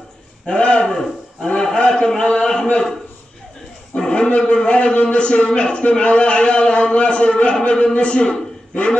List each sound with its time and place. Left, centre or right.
0.6 s a man's voice: left
0.8 s a man's voice: centre
3.9 s a man's voice: left